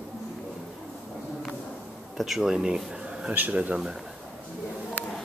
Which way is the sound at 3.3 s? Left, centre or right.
Right.